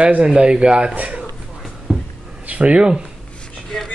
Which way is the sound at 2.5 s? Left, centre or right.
Right.